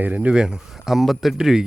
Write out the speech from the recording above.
1000 രൂപയാണ്. 58 രൂപയ്ക്ക്.